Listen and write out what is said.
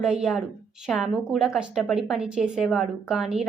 శ్యాము కూడా కష్టపడి పనిచేసేవాడు. కానీ.